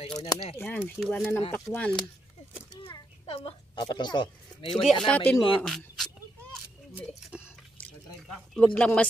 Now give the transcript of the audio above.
Ikaw niyan eh. Yan, hiwa na ng pakwan. Apat lang to. Sige, apatin mo. Huwag lang.